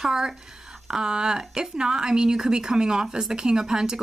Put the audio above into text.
Heart. If not, I mean, you could be coming off as the King of Pentacles.